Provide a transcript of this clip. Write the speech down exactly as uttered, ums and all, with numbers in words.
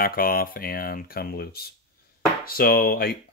Back off and come loose. So I,